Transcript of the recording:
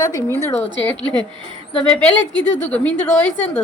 નથી, મીંદડો છે. એટલે તો મેં પહેલે જ કીધું હતું કે મીંદડો હોય છે ને તો.